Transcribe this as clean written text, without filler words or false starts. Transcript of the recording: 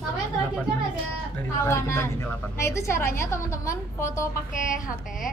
Sama yang terakhir kan ada kawanan. Nah, itu caranya teman-teman foto pakai HP.